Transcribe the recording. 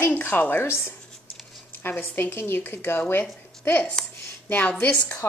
Colors, I was thinking you could go with this. Now this